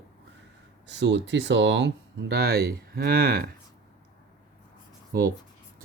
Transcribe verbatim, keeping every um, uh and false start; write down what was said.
สูตรที่ สอง ได้ ห้า หก